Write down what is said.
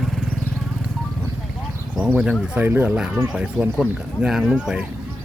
ของเพิ่นจั่งสิใส่เรือลากลงไป ส่วนคนก็ย่างลงไป